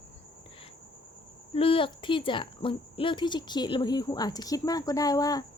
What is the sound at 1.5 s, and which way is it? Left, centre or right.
Speech, left.